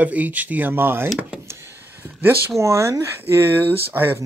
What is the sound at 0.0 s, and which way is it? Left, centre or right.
Speech, right.